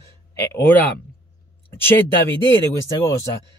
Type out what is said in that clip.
Ora c'è da vedere questa cosa.